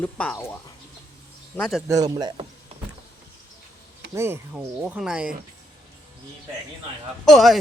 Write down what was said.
หรือเปล่าอ่ะ น่าจะเดิมแหละ นี่โหข้างใน มีแตกนิดหน่อยครับ เอ้ย